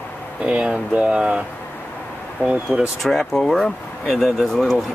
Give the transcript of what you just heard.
And only put a strap over them, and then there's a little